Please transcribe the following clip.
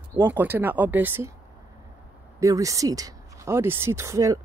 One container up there, see? They reseed. All the seed fell.